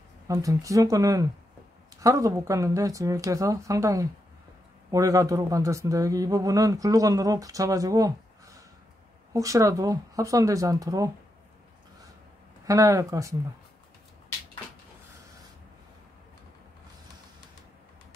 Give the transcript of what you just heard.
아무튼 기존 거는 하루도 못 갔는데 지금 이렇게 해서 상당히 오래 가도록 만들었습니다. 여기 이 부분은 글루건으로 붙여가지고 혹시라도 합선되지 않도록 해놔야 할 것 같습니다.